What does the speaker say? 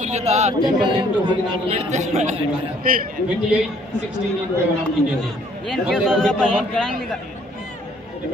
28-16, 28-16 in favor of Indian Navy. ಏನ್ ಕೇಳ್ತದಪ್ಪ, ಏನ್ ಕೇಳಂಗಿಲ್ಲ.